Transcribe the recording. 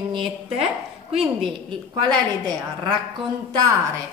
Vignette. Quindi qual è l'idea? Raccontare.